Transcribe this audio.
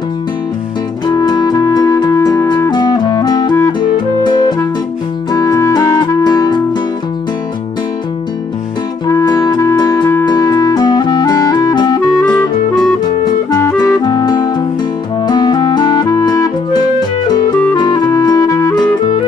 (no speech)